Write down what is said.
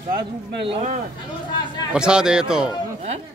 प्रसाद है ये तो।